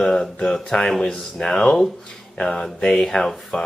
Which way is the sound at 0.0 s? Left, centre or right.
Centre.